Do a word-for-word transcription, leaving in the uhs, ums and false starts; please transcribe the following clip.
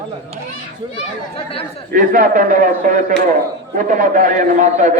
ಈಸಾ ತಂಡದ ಸದಸ್ಯರು ಉತ್ತಮ ದಾಳಿಯನ್ನು ಮಾಡ್ತಾ ಇದ್ದಾರೆ.